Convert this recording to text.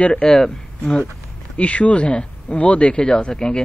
Issues हैं वो देखे जा सकेंगे।